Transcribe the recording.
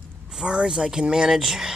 Far as I can manage.